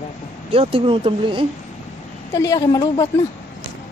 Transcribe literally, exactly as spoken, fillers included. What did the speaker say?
Kaya tignan mo tumbling eh. Dali akin malubat na.